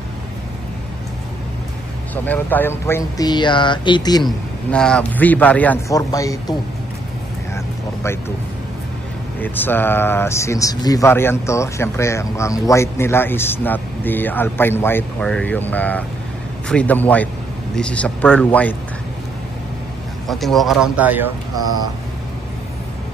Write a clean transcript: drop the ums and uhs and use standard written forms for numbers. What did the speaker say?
So meron tayong 2018 na V variant 4x2. Ayan, 4x2. It's since V variant to, syempre ang white nila is not the Alpine white or yung Freedom white. This is a pearl white. Konting walk around tayo.